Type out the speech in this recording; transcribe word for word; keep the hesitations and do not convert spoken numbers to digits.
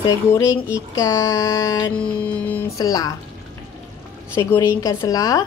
Saya goreng ikan selar. Saya goreng ikan selar.